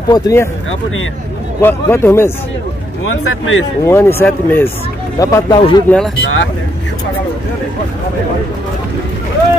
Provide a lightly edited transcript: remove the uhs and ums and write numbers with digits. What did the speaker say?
Potrinha? É uma potrinha. Quantos meses? 1 ano e 7 meses. 1 ano e 7 meses. Dá pra dar um jeito nela? Dá.